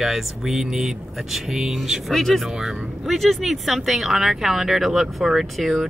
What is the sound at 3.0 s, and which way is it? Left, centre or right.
Speech, centre.